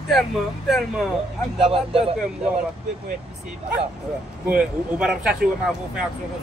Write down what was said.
Tèlman, m tèlman. M ta pral koupe ponyèt misye, papa. Bon, ou pa t ap chache wè m avè w fè aksyon konsa.